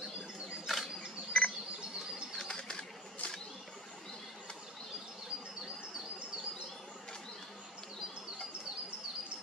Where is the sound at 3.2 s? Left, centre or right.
Left.